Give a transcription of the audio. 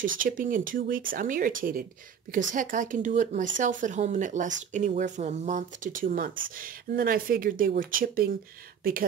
Is chipping in 2 weeks, I'm irritated because heck, I can do it myself at home and it lasts anywhere from a month to 2 months. And then I figured they were chipping because